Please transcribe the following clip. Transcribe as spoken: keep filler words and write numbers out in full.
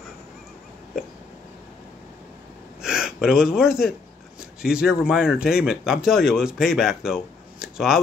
But it was worth it. She's here for my entertainment. I'm telling you, it was payback, though. So I